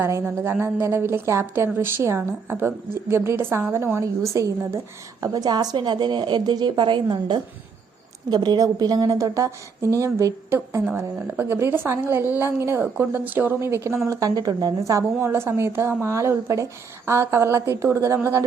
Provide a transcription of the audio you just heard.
പറയുന്നുണ്ട്. കാരണം നിലവിലെ ക്യാപ്റ്റൻ ഋഷിയാണ്. അപ്പം ഗബ്രിയുടെ സാധനമാണ് യൂസ് ചെയ്യുന്നത്. അപ്പോൾ ജാസ്മിൻ അതിന് എതിരെ പറയുന്നുണ്ട്, ഗബ്രിയുടെ കുപ്പിയിലങ്ങനെ തൊട്ടാൽ നിന്നെ ഞാൻ വെട്ടും എന്ന് പറയുന്നുണ്ട്. അപ്പോൾ ഗബ്രിയുടെ സാധനങ്ങളെല്ലാം ഇങ്ങനെ കൊണ്ടുവന്ന് സ്റ്റോർ റൂമിൽ വെക്കണം നമ്മൾ കണ്ടിട്ടുണ്ടായിരുന്നു. സാബുമ ഉള്ള സമയത്ത് ആ മാല ഉൾപ്പെടെ ആ കവറിലൊക്കെ ഇട്ട് കൊടുക്കുക നമ്മൾ.